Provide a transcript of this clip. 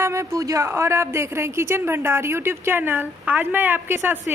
नाम है पूजा और आप देख रहे हैं किचन भंडार यूट्यूब चैनल। आज मैं आपके साथ।